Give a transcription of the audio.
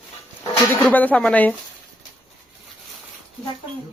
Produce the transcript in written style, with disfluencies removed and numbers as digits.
किती रुपयाचं सामान आहे?